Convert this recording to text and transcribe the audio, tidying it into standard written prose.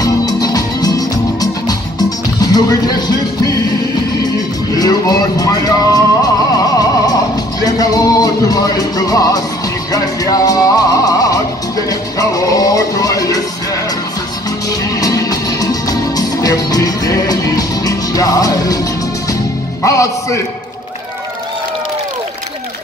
Ну где же ты, любовь моя? Для кого твои глазки горят? Для кого твое сердце стучит? С кем ты делишь печаль? Молодцы!